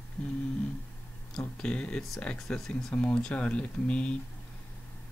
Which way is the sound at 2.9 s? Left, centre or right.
Centre.